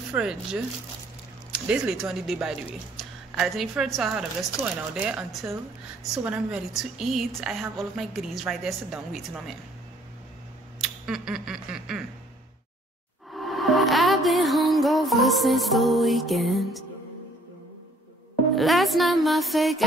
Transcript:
Fridge. This later on the day, by the way. I had it in the fridge, so I had it just storing out there until, so when I'm ready to eat, I have all of my goodies right there, sit down waiting on me. I've been hungover since the weekend. Last night my fake.